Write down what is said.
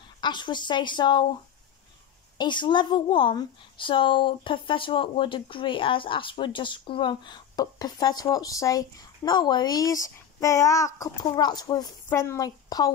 Ash would say so. It's level 1, so Professor Oak would agree as Ash would just groan, but Professor Oak say, no worries, there are a couple rats with friendly.